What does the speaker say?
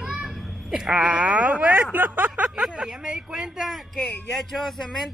Ah, bueno. Y ya me di cuenta que ya echó cemento.